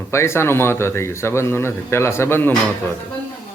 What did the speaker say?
પૈસાનું મહત્વ થઈ ગયું, સંબંધનું નથી. પહેલા સંબંધનું મહત્વ હતું. સંબંધનું.